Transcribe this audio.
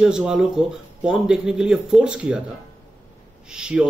वालों को पॉर्न देखने के लिए फोर्स किया था। शी.